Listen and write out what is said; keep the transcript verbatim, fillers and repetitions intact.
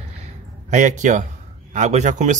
Aí aqui, ó, a água já começou.